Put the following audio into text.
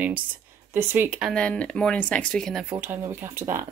This week and then mornings next week and then full-time the week after that.